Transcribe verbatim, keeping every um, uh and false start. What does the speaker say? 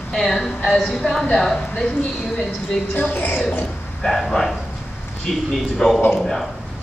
And, as you found out, they can get you into big trouble, too. That right. Chief need to go home now.